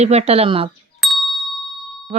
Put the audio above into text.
పెట్టాలమ్మా.